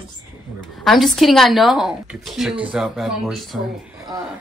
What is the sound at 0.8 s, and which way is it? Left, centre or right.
Speech, centre.